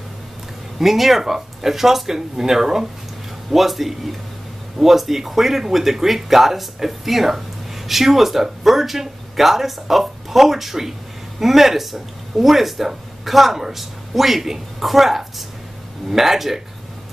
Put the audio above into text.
Minerva, Etruscan Minerva, was the equated with the Greek goddess Athena. She was the virgin goddess of poetry, medicine, wisdom, commerce, weaving, crafts, magic.